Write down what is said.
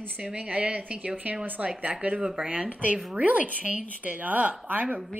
Consuming. I didn't think Yocan was like that good of a brand. They've really changed it up. I'm